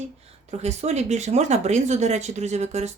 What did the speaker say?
Трохи солі більше. Можна бринзу, до речі, друзі, використовувати.